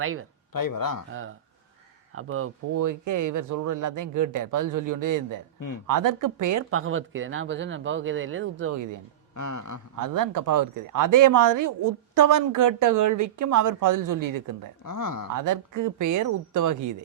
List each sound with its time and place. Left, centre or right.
0.0 s speech: right
0.5 s a sound: left
2.1 s speech: right
2.7 s speech: right
5.5 s speech: left
5.9 s speech: right
8.7 s speech: right
9.3 s a sound: left
9.9 s speech: right
14.8 s a sound: left
15.3 s speech: right